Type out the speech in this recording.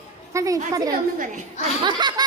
선생님 축하드려요. 없는 거네.